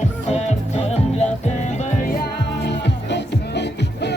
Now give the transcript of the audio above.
Серцем для тебе я.